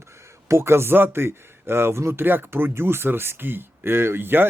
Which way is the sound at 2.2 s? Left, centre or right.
Right.